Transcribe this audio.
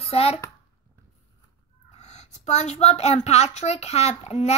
Said. SpongeBob and Patrick have